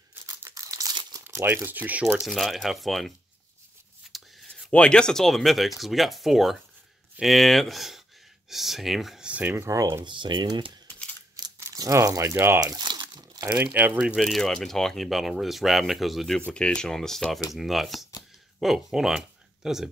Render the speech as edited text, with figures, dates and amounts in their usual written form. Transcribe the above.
Life is too short to not have fun. Well, I guess that's all the mythics, because we got 4. And same Karlov, same. Oh my god. I think every video I've been talking about on this Ravnica, the duplication on this stuff is nuts. Whoa, hold on. That is a